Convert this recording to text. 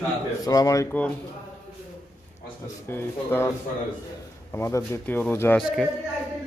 আসসালামু আলাইকুম। আজকে ইফতার, আমাদের দ্বিতীয় রোজা আজকে।